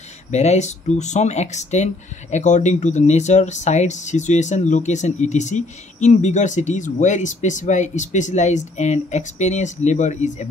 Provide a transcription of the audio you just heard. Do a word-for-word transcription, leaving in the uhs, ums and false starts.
Varies to some extent according to the nature, site, situation, location, et cetera. In bigger cities where specify, specialized and experienced labor is.